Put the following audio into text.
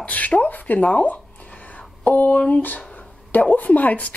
Stoff, genau. Und der Ofen heizt.